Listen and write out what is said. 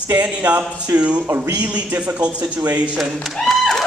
Standing up to a really difficult situation.